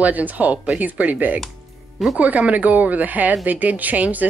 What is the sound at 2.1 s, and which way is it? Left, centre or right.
Speech, right.